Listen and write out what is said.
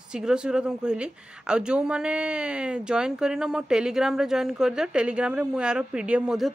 ଶୀଘ୍ର ଶୀଘ୍ର ତୁମକୁ କହିଲି। ଆଉ ଯେଉଁମାନେ ଜଏନ୍ କରିନ, ମୋ ଟେଲିଗ୍ରାମରେ ଜଏନ୍ କରିଦିଅ। ଟେଲିଗ୍ରାମରେ ମୁଁ ଏହାର PDF ମଧ୍ୟ।